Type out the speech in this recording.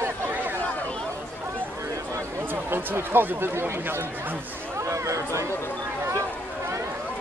Until we called the video.